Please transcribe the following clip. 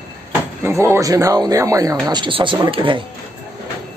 Não vou hoje não, nem amanhã. Acho que só semana que vem.